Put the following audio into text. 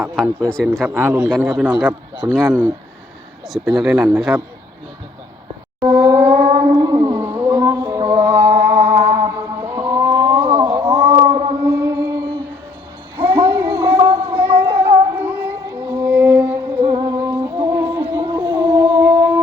1,000% ครับลุ้นกันครับพี่น้องครับ ผลงานสิเป็นอย่างไรนั่นนะครับ